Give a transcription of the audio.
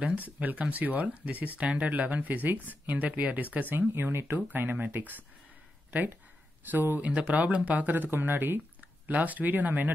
Students, welcomes you all. This is Standard 11 Physics. In that we are discussing Unit 2 Kinematics. Right? So, இந்த problem பார்க்கறதுக்கு முன்னாடி last video நம்ம என்ன